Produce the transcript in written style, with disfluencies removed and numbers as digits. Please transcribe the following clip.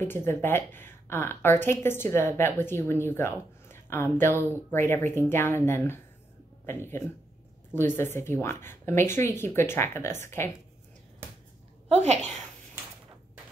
To the vet, or take this to the vet with you when you go. They'll write everything down, and then you can lose this if you want. But make sure you keep good track of this, okay? Okay.